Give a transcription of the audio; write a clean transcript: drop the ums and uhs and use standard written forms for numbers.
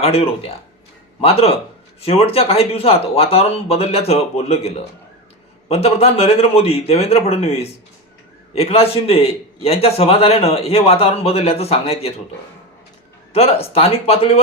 आघाडीवर होत्या. मात्र शेवटच्या काही दिवसात वातावरण बदलल्याचं बोललं गेलं. पंतप्रधान नरेंद्र मोदी, देवेंद्र फडणवीस, एकनाथ शिंदे यांच्या सभा झाल्यानं हे वातावरण बदलल्याचं सांगण्यात येत होतं. तर स्थानिक पातळीवर.